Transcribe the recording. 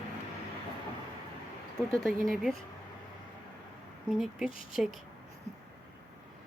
Burada da yine bir minik bir çiçek.